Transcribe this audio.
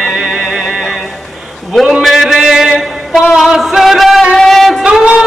वो मेरे पास रहे।